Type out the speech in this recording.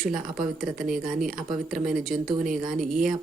అపవిత్రతనే గాని, అపవిత్రమైన జంతువునే గాని, ఏ